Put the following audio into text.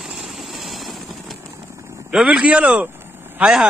রবিউল কি হলো? হায় হায়।